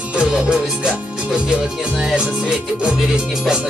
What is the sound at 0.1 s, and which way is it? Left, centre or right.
Music, centre.